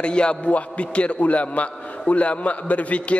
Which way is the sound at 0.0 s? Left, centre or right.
Centre.